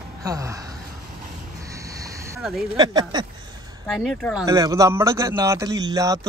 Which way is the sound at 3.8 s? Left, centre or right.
Centre.